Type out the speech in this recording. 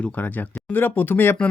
শুরু করা যাক। বন্ধুরা, প্রথমেই আপনারা